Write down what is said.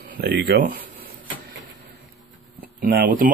There you go. Now with the